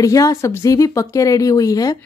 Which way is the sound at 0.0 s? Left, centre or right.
Left.